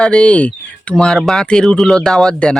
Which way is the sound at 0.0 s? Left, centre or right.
Centre.